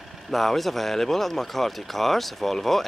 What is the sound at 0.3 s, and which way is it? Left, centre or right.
Speech, centre.